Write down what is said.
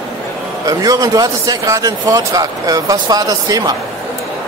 Jürgen, du hattest ja gerade einen Vortrag. Was war das Thema?